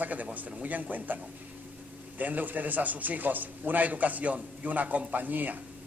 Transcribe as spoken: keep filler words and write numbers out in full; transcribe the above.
Que debemos tener muy en cuenta, ¿no? Denle ustedes a sus hijos una educación y una compañía.